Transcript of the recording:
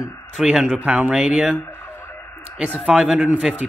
£300 radio. It's a £550